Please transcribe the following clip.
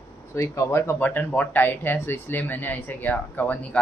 सो ये कवर का बटन बहुत टाइट है, सो इसलिए मैंने ऐसा किया, कवर निकाल।